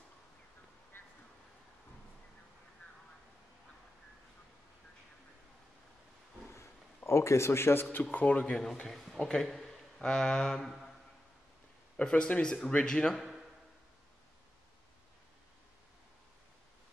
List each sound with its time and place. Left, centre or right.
7.1 s speech: left; by 8.5 s centre
8.5 s speech: centre
8.9 s a sound: centre
10.0 s speech: centre
12.0 s speech: centre